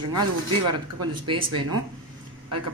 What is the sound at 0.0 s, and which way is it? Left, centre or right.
Speech, right.